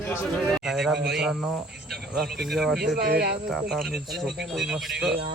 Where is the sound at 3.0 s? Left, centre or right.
Right.